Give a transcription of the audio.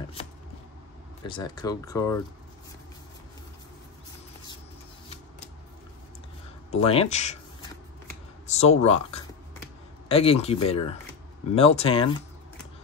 There's that code card. Blanche, Solrock, Egg Incubator, Meltan,